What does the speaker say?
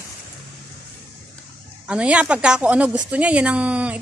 Ano niya, pagka kung ano gusto niya, yan ang.